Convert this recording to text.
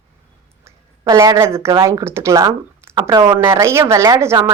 விளையாடுறதுக்கு வாங்கி கொடுத்துக்கலாம். அப்புறம் நிறைய விளையாட்டு ஜாமான்.